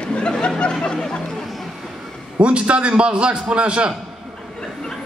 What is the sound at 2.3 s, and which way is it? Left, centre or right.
Speech, right.